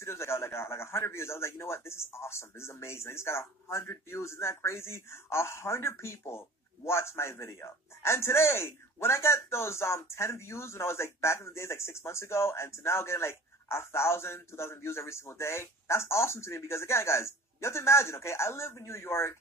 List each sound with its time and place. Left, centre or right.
0.0 s a man's voice: left